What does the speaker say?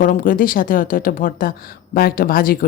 গরম করে দিই, সাথে হয়তো একটা ভর্তা বা একটা ভাজি করে।